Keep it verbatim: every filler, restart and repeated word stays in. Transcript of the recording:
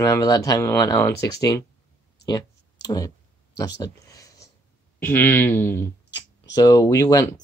Remember that time we went oh and sixteen? Yeah. Alright. That's it. So we went